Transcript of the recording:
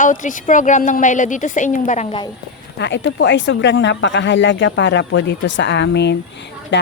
Outreach program ng Milo dito sa inyong barangay? Ito po ay sobrang napakahalaga para po dito sa amin.